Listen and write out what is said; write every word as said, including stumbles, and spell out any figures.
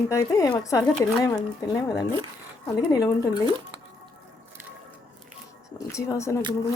అయితే ఒకసారిగా తినలేము తినలేము కదండి, అందుకే నిలవ ఉంటుంది. మంచి వాసన గుమగుమ.